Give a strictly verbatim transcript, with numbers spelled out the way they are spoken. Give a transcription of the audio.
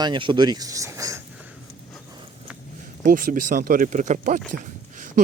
Питання щодо Ріксоса. Був собі санаторій Прикарпаття. Ну,